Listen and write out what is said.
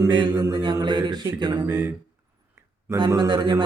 തിന്മയിൽ നിന്ന് ഞങ്ങളെ രക്ഷിക്കണമേ. നന്മ നിറഞ്ഞ.